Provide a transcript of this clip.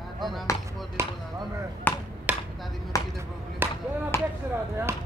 Άντε να μην σου πω τίποτα τώρα. Μετά δημιουργείται προβλήματα. Ένα παίξει ρε Ανδρέα.